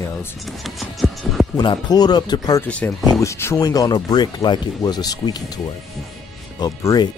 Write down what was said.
When I pulled up to purchase him, he was chewing on a brick like it was a squeaky toy. A brick.